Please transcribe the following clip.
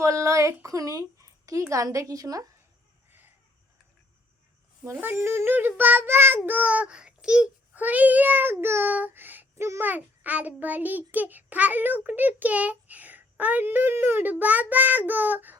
করলো এক্ষুনি। কি গানটা কি শোনা বলো। নুনুর বাবা গো, কি হইল গো তোমার আর বাড়িতে ভালুক ঢুকে? ও নুনুর বাবা গো।